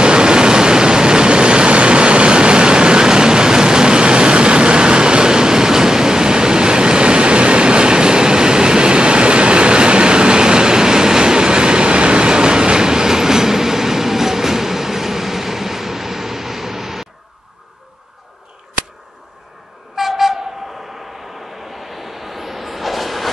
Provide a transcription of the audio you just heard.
(no speech)